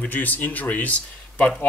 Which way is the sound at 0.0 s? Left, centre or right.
Left.